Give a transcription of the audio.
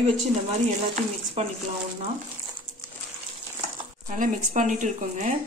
வச்சு இந்த மாதிரி எல்லாத்தையும் மிக்ஸ் பண்ணிக்கலாம். ஒன்றா நல்லா மிக்ஸ் பண்ணிட்டு இருக்கோங்க.